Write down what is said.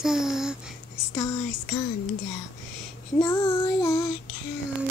Up, the stars come down, and all that counts.